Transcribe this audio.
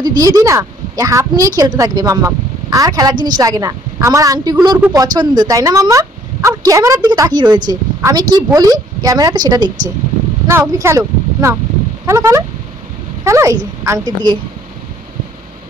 যদি দিয়ে দিই না, এ হাত নিয়ে খেলতে থাকবে মাম্মা, আর খেলার জিনিস লাগে না। আমার আংটিগুলোর খুব পছন্দ, তাই না মাম্মা? আমার ক্যামেরার দিকে তাকিয়ে রয়েছে, আমি কি বলি ক্যামেরাতে সেটা দেখছে। নাও তুমি খেলো, নাও খেলো খেলো খেলো, এই যে আংটির দিকে।